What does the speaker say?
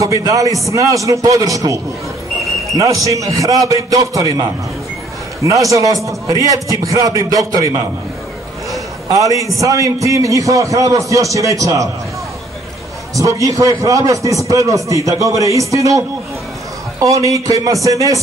Bi dali snažnu podršku našim hrabrim doktorima, nažalost rijetkim hrabrim doktorima, ali samim tim njihova hrabrost još je veća. Zbog njihove hrabrosti i spremnosti da govore istinu, oni kojima se ne